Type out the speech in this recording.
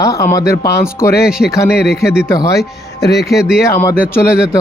আমাদের পাঞ্চ করে সেখানে রেখে দিতে হয়, রেখে দিয়ে আমাদের চলে যেতে।